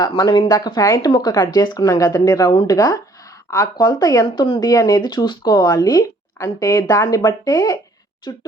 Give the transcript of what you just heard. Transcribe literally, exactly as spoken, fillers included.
మనం ఇందాక ప్యాంట్ ముక్క కట్ చేసుకున్నాం కదండి రౌండ్గా, ఆ కొలత ఎంత ఉంది అనేది చూసుకోవాలి. అంటే దాన్ని బట్టే చుట్టూ.